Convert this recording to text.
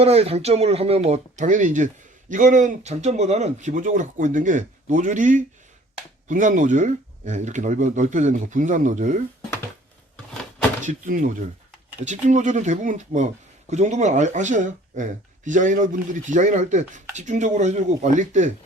하나의 장점을 하면 뭐 당연히 이제 이거는 장점보다는 기본적으로 갖고 있는 게 노즐이 분산 노즐, 예, 이렇게 넓혀져 있는 거 분산 노즐, 집중 노즐. 예, 집중 노즐은 대부분 뭐 그 정도면 아셔요. 예, 디자이너 분들이 디자인을 할 때 집중적으로 해주고 말릴 때.